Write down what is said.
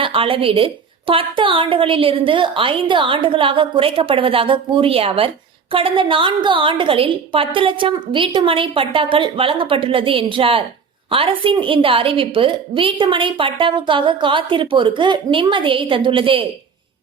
அளவீடு 10 ஆண்டுகளிலிருந்து 5 ஆண்டுகளாக குறைக்கப்படுவதாக கூறிய அவர், கடந்த 4 ஆண்டுகளில் 10 லட்சம் வீட்டுமனை பட்டாக்கள் வழங்கப்பட்டுள்ளது என்றார். அரசின் இந்த அறிவிப்பு வீட்டுமனை பட்டாவுக்காக காத்திருப்போருக்கு நிம்மதியை தந்துள்ளது.